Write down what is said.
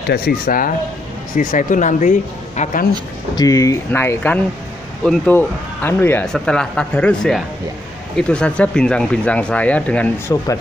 Ada sisa, sisa itu nanti akan dinaikkan untuk anu ya, setelah tadarus ya. Ya. Itu saja bincang-bincang saya dengan sobat.